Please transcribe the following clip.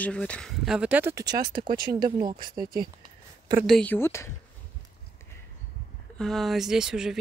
А вот этот участок очень давно, кстати, продают. Здесь уже